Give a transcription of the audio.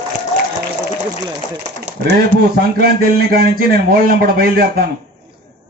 రేపు సంక్రాంతి వెళ్ళిన కాడి నుంచి నేను ఓళ్ళ నెంబడ బయలుదేరుతాను.